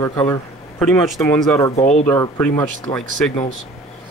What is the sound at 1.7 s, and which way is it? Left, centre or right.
Speech, left.